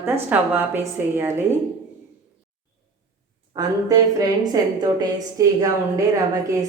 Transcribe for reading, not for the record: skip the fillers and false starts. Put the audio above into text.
Stove ఆపేసేయాలి. అంతే friends, ఎంతో టేస్టీగా ఉండే రవ్వ.